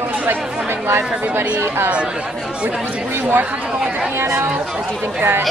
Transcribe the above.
Like performing live for everybody, were you more comfortable with the piano? Like, do you think that?